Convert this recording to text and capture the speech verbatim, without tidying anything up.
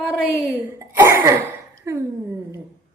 പറയ്.